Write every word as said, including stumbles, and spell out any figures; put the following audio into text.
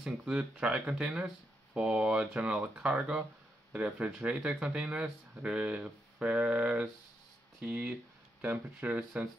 Include dry containers for general cargo, refrigerated containers, refers T temperature sensitive.